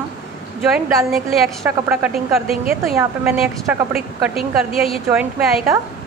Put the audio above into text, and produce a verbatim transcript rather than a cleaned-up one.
Joint डालने के लिए एक्स्ट्रा कपड़ा कटिंग कर देंगे। तो यहाँ पे मैंने एक्स्ट्रा कपड़े कटिंग कर दिया, ये जॉइंट में आएगा।